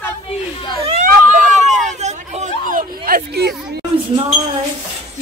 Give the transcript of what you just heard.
Excuse me. It's nice.